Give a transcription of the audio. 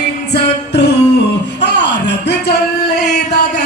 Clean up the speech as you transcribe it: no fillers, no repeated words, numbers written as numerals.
ശത്രു ആരത് ചൊല്ലി.